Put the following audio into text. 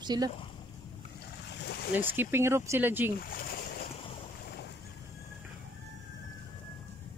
Sila. Nag-skipping rope sila, Jing.